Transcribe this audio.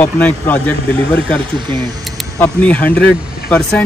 अपना एक project deliver कर चुके हैं, अपनी 100%